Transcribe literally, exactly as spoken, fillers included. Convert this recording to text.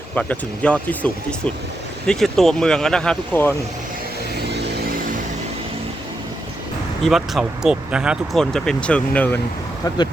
กว่าจะถึงยอดที่สูงที่สุด นี่คือตัวเมืองแล้วนะฮะทุกคน นี่วัดเขากบนะฮะทุกคนจะเป็นเชิงเนิน ถ้าเกิด